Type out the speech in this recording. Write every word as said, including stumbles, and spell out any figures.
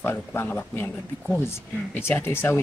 Okubanga bakuyamba because ekyateesawo.